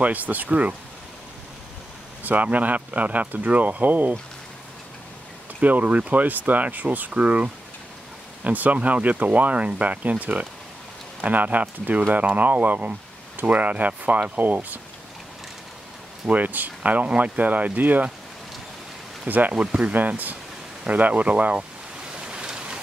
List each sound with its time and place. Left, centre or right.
0.0 s speech: right
2.2 s speech: right
5.6 s speech: right
16.3 s speech: right
19.2 s speech: right
19.5 s speech: right
20.0 s speech: right
22.1 s waves: centre